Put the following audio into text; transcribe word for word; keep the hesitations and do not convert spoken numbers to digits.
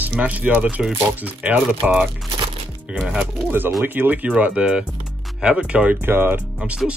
Smash the other two boxes out of the park. We're gonna have, oh, there's a Lickilicky right there. Have a code card. I'm still